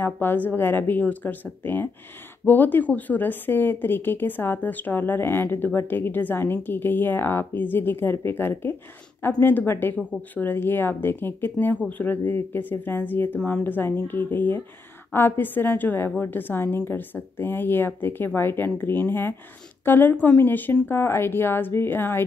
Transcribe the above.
आप पर्ल्स वगैरह भी यूज़ कर सकते हैं। बहुत ही खूबसूरत से तरीके के साथ स्टॉलर एंड दुपट्टे की डिज़ाइनिंग की गई है। आप इजीली घर पे करके अपने दुपट्टे को खूबसूरत, ये आप देखें कितने खूबसूरत तरीके से फ्रेंड्स ये तमाम डिज़ाइनिंग की गई है। आप इस तरह जो है वो डिज़ाइनिंग कर सकते हैं। ये आप देखें white and green है। कलर कॉम्बिनेशन का आइडियाज़ भी।